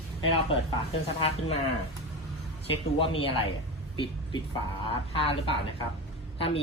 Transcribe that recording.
ให้เราเปิดฝาเครื่องซักผ้าขึ้นมา เช็คดูว่ามีอะไร ปิดฝาผ้าหรือเปล่านะครับ ถ้ามี